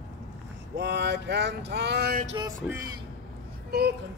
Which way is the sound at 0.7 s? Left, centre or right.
Right.